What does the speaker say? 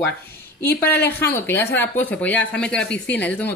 Y para Alejandro, que ya se la ha puesto, pues ya se ha metido a la piscina, yo tengo